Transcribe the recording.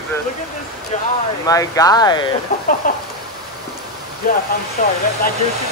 Look at this guy. My guide. Jeff, I'm sorry. That gives you.